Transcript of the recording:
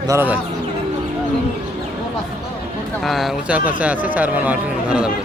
ধরা যায়। হ্যাঁ, উঁচা পাচা আছে, 4 মণ মাংস কিন্তু ধরা যাবে।